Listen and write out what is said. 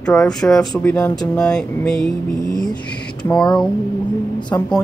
Drive shafts will be done tonight, maybe tomorrow, some point.